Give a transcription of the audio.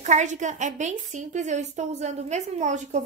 O cardigan é bem simples, eu estou usando o mesmo molde que eu